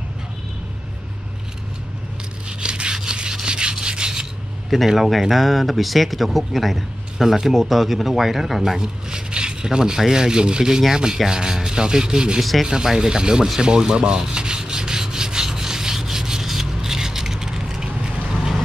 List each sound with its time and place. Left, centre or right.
2.6 s rub: right
4.6 s speech: centre
8.7 s speech: centre
12.4 s speech: centre
12.6 s speech: centre
14.2 s rub: right